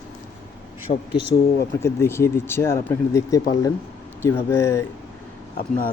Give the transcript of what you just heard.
সব কিছু আপনাকে দেখিয়ে দিচ্ছে। আর আপনি এখানে দেখতে পারলেন কিভাবে আপনার।